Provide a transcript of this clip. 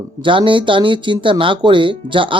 যা নেই তা নিয়ে চিন্তা না করে যা